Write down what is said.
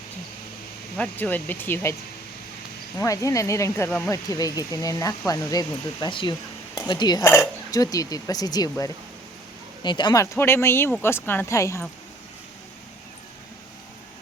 વાટ જોવા જ બેઠી હોય. હું આજે ને નિરણ કરવા મઠી વહી ગઈ હતી ને નાખવાનું રેગું હતું, પાછું બધી હાવ જોતી હતી, પછી જીવ બરે. નહીં તો અમારે થોડેમાં એવું કસકાણ થાય હાવ.